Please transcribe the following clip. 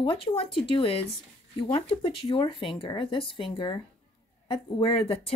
What you want to do is you want to put your finger, this finger, at where the tip